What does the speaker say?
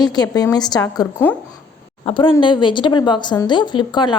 Milk எப்பயுமே stock இருக்கும். அப்புறம் இந்த வெஜிடபிள் பாக்ஸ் வந்து ஃப்ளிப்கார்ட்டில்.